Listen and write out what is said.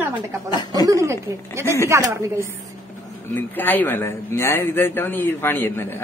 മണ്ടക്കപ്പോ ഒന്ന് നിങ്ങൾക്ക് ഞാൻ തെറ്റിക്കാതെ പറഞ്ഞു ഗൈസ്. നിനക്കായി മല ഞാൻ ഇതാ നീ പണി തരുന്നില്ല.